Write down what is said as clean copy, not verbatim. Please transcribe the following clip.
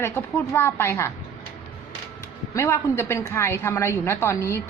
อะไรก็พูดว่าไปค่ะ ไม่ว่าคุณจะเป็นใครทำอะไรอยู่นะตอนนี้